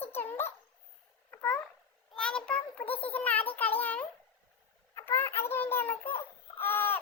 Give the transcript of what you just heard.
ട്ടുണ്ട്. അപ്പോൾ ഞാനിപ്പം പുതിയ സീസണിലെ ആദ്യ കളിയാണ്. അപ്പോൾ അതിനുവേണ്ടി നമുക്ക്.